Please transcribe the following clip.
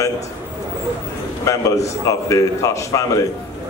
Members of the Tosh family.